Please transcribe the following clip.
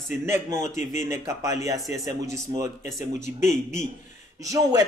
Se Nèg Mawon TV, nèg k ap pale a se SMOG Smog, SMOG Baby. Jan w wè.